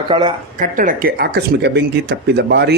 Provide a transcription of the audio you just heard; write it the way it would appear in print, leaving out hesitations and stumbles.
ಕಟ್ಟಡಕ್ಕೆ ಆಕಸ್ಮಿಕ ಬೆಂಕಿ ತಪ್ಪಿದ ಭಾರೀ.